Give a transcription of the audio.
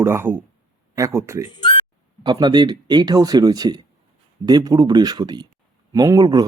রাহু একত্রে। আপনাদের 8 হাউসে রয়েছে দেবগুরু বৃহস্পতি, মঙ্গল গ্রহ।